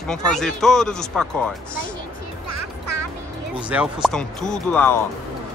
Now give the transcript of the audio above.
Vão fazer todos os pacotes. Mas a gente já sabe isso. Os elfos estão tudo lá, ó.